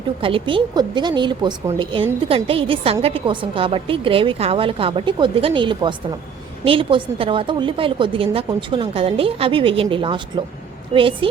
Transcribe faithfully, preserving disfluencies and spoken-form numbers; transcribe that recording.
కలిపి కొద్దిగా నీళ్లు పోసుకోండి. ఎందుకంటే ఇది సంగటి కోసం కాబట్టి, గ్రేవీ కావాలి కాబట్టి కొద్దిగా నీళ్లు పోస్తున్నాం. నీళ్లు పోసిన తర్వాత ఉల్లిపాయలు కొద్దిగా ఇందాక ఉంచుకున్నాం కదండి, అవి వెయ్యండి లాస్ట్లో వేసి.